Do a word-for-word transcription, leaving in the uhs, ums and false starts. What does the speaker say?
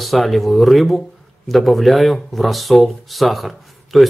Засаливаю рыбу, добавляю в рассол сахар. То есть